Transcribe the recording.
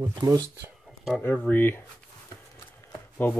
With most, if not every mobile